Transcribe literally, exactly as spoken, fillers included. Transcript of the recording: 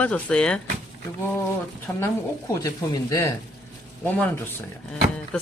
줬어요? 이거 참나무 오크 제품인데 오만 원 줬어요. 예, 더.